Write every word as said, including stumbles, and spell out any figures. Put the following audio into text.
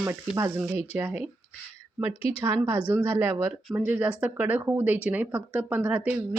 मटकी भाजून घ्यायची आहे. मटकी छान भाजून झाल्यावर, म्हणजे जास्त कडक होऊ द्यायची नाही, फक्त पंधरा ते वीस.